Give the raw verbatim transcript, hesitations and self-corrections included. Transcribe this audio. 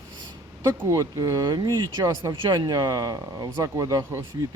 Так от, е, мій час навчання в закладах освіти.